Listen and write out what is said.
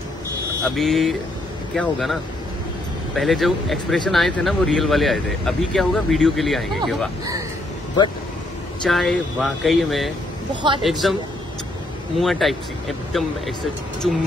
अभी क्या होगा ना, पहले जो एक्सप्रेशन आए थे ना वो रियल वाले आए थे, अभी क्या होगा वीडियो के लिए आएंगे कि वाह। बट चाय वाकई में बहुत एकदम मुआ टाइप सी, एकदम ऐसे चुम।